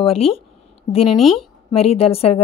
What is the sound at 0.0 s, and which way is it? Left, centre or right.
Speech, left.